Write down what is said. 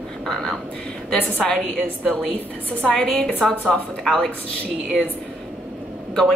I don't know. Their society is the Leith Society. It starts off with Alex. She is going